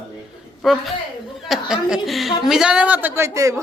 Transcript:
মিজানের মতো কইতে হইব।